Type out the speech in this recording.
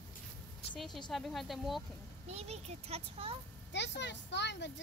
See, she's having hard time walking. Maybe we could touch her. This one's fine, but